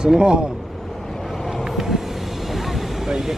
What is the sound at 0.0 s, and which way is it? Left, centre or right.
Speech, right.